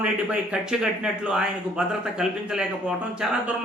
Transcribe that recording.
రెడ్డిపై కక్ష కట్టినట్లు ఆయనకు భద్రత కల్పించలేకపోవడం చాలా.